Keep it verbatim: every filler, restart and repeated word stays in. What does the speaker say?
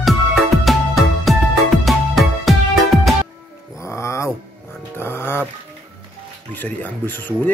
Wow, mantap. Bisa diambil susunya.